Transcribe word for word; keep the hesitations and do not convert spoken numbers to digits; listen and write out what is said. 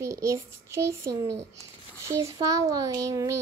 Is chasing me. She's following me.